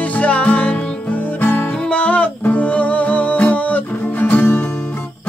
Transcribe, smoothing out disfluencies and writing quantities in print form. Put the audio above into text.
Bisan gud mahagkot.